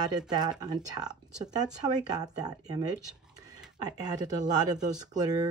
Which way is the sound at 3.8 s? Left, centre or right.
Centre.